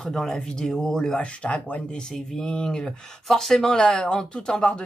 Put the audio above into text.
Dans la vidéo le hashtag One Day Saving, forcément là, tout en barre de